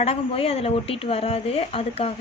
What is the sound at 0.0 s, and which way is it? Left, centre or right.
Speech, left.